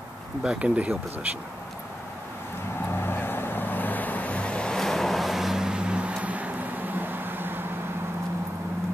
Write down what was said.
Back into heel position.